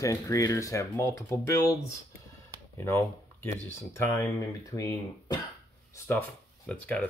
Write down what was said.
Creators have multiple builds, you know, gives you some time in between stuff that's got to